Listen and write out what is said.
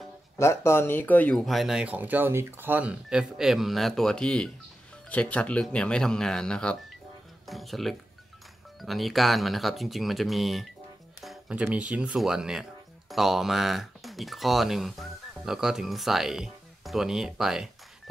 และตอนนี้ก็อยู่ภายในของเจ้า Nikon FM นะตัวที่ เช็คชัดลึกเนี่ยไม่ทำงานนะครับ ชัดลึก อันนี้ก้านมันนะครับ จริงๆมันจะ มีชิ้นส่วนเนี่ยต่อมาอีกข้อหนึ่งแล้วก็ถึงใส่ตัวนี้ไป